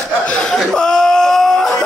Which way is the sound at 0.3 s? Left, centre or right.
Centre.